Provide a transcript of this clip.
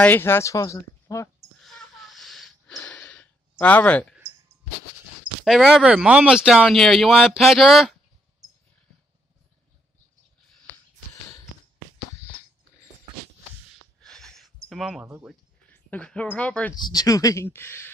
That's what I was looking for. Robert. Hey, Robert, Mama's down here. You want to pet her? Hey, Mama, look what Robert's doing.